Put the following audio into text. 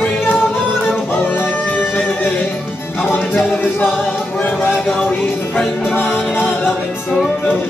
Live a little more like Jesus every day. I want to tell of his love wherever I go. He's a friend of mine and I love him so.